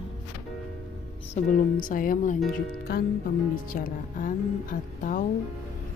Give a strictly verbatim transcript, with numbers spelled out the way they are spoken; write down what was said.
Sebelum saya melanjutkan pembicaraan atau